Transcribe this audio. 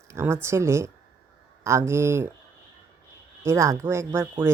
আমার ছেলে এর আগেও একবার করে।